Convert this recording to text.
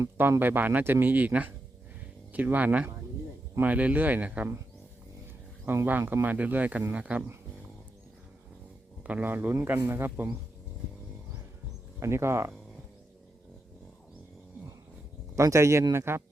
ตอนบ่ายๆน่าจะมีอีกนะ คิดว่านะ มาเรื่อยๆนะครับ ว่างๆก็มาเรื่อยๆกันนะครับ ก็รอลุ้นกันนะครับผม อันนี้ก็ ต้องใจเย็นนะครับ